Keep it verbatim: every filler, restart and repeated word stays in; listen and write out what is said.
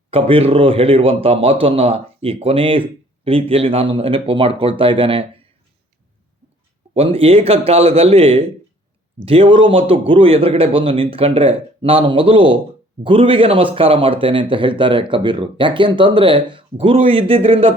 ಕಬೀರರು ಹೇಳಿರುವಂಥ ಮಾತನ್ನು ಈ ಕೊನೆ ರೀತಿಯಲ್ಲಿ ನಾನು ನೆನಪು ಮಾಡ್ಕೊಳ್ತಾ ಇದ್ದೇನೆ. ಒಂದು ಏಕಕಾಲದಲ್ಲಿ ದೇವರು ಮತ್ತು ಗುರು ಎದುರುಗಡೆ ಬಂದು ನಿಂತ್ಕೊಂಡ್ರೆ ನಾನು ಮೊದಲು ಗುರುವಿಗೆ ನಮಸ್ಕಾರ ಮಾಡ್ತೇನೆ ಅಂತ ಹೇಳ್ತಾರೆ ಕಬೀರರು. ಯಾಕೆ ಅಂತಂದರೆ ಗುರು ಇದ್ದಿದ್ದರಿಂದ.